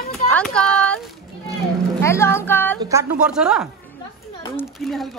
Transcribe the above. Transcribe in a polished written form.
Uncle, hello uncle. काट्नुपर्छ र? उक्किने खालको।